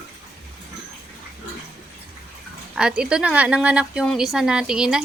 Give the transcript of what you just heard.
At ito na nga, nanganak yung isa nating inahin.